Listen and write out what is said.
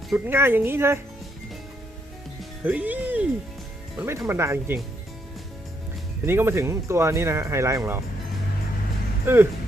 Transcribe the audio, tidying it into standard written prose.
หลุดง่ายอย่างนี้เลย เฮ้ย มันไม่ธรรมดาจริงๆ ทีนี้ก็มาถึงตัวนี้นะฮะไฮไลท์ของเรา เออ